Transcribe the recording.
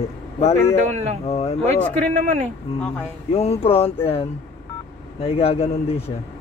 Up and down lang. Oh, Widescreen naman eh. Okay. Yung front end, naigaganon din siya.